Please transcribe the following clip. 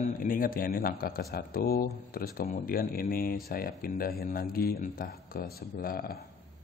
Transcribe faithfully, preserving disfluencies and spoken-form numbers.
Ini ingat ya, ini langkah ke satu, terus kemudian ini saya pindahin lagi entah ke sebelah.